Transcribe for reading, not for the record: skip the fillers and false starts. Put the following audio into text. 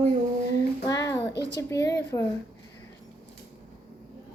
Wow, it's beautiful.